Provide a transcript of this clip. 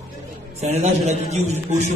C'est un âge, elle a dit au.